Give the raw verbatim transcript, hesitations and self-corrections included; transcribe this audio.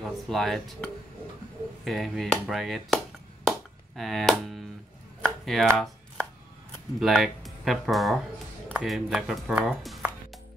Slide. Okay, we break it, and here black pepper. Okay, black pepper.